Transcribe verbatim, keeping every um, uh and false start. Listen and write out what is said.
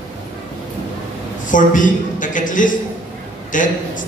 For being the catalyst that.